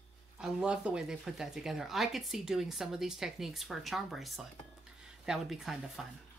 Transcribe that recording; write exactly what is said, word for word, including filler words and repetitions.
I love the way they put that together. I could see doing some of these techniques for a charm bracelet. That would be kind of fun.